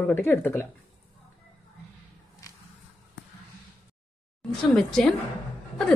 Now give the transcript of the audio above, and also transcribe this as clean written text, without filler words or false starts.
கொழுக்கட்டைக்கு எடுத்துக்கலாம். நிமிஷம் வச்சேன். அது.